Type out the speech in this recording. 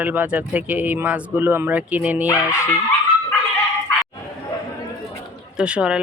বাজার থেকে এই মাছগুলো আমরা কিনে নিয়ে আসি। তো সরাইল।